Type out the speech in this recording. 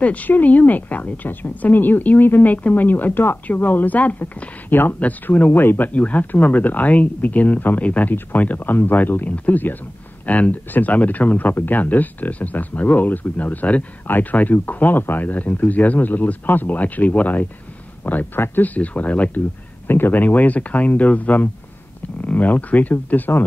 But surely you make value judgments. I mean, you even make them when you adopt your role as advocate. Yeah, that's true in a way, but you have to remember that I begin from a vantage point of unbridled enthusiasm. And since I'm a determined propagandist, since that's my role, as we've now decided, I try to qualify that enthusiasm as little as possible. Actually, what I practice is what I like to think of anyway as a kind of, well, creative dishonesty.